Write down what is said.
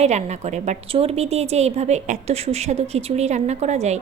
রান্না করে, বাট চর্বি দিয়ে যে এইভাবে এত সুস্বাদু খিচুড়ি রান্না করা যায়।